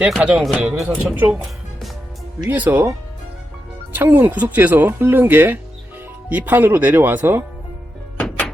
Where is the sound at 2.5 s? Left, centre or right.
Right.